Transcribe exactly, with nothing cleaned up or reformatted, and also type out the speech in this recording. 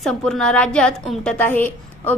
संपूर्ण राज्यात उमटत आहे.